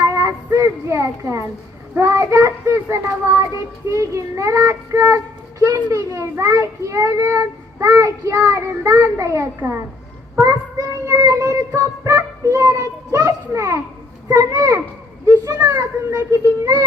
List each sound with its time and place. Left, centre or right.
0.0 s child singing: right
15.5 s a child's voice: right
15.8 s child singing: right